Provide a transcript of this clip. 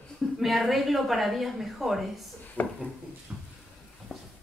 Me arreglo para días mejores.